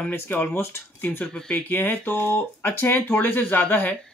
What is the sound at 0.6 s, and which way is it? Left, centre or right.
Speech, left.